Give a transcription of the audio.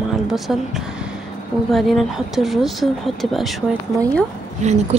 مع البصل، وبعدين نحط الرز ونحط بقى شوية مية. يعني كل.